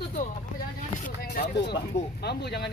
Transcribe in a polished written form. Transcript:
Tuh, apa jangan-jangan itu saya Bambu, bambu. Bambu jangan.